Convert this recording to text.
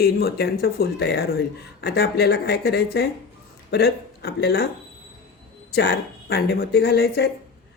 3 मोत्यांचं फूल तयार होईल. आता आपल्याला काय करायचं आहे, परत आपल्याला 4 पांढरे मोती घालायचे आहेत.